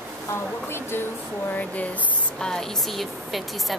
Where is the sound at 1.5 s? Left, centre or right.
Left.